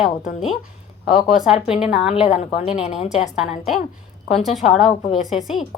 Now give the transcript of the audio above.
అవుతుంది. ఒక్కోసారి పిండి నానలేదనుకోండి, నేనేం చేస్తానంటే కొంచెం సోడా ఉప్పు వేసేసి.